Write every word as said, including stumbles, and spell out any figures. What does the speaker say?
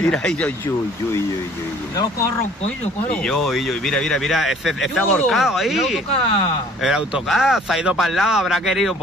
Mira, y yo, yo, yo, yo, yo, yo. Mira los cojo ronco, yo, cógelo. Y yo, y yo, y mira, mira, mira, ese, ese ha volcado ahí. El autocar. El autocar se ha ido para el lado, habrá querido.